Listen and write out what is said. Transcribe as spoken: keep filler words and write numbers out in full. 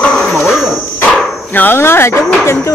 Mũi rồi. Ngọn nó là trúng cái chân chú.